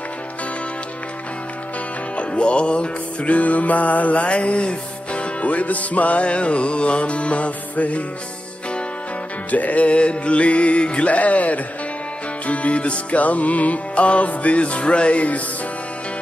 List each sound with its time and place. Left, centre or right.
2.1 s music: left
3.3 s music: left
5.4 s music: left
9.5 s music: left